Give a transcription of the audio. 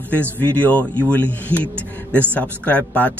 This video, you will hit the subscribe button.